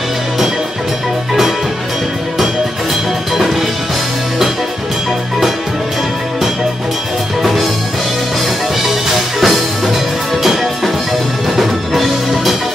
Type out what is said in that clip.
(no speech)